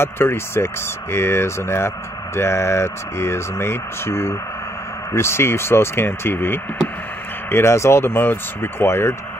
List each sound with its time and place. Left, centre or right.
0.0 s speech: left